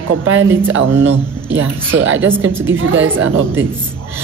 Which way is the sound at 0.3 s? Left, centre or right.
Right.